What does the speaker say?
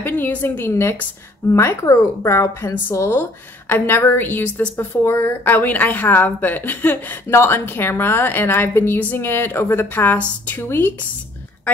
I've been using the NYX Microbrow Pencil. I've never used this before. I mean, I have, but not on camera, and I've been using it over the past 2 weeks. I